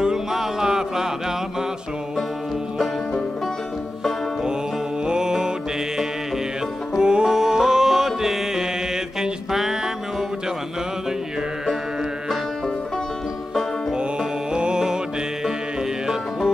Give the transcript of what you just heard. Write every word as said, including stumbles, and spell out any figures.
My life right out of my soul. Oh, death, oh, death, can you spare me over till another year? Oh, death.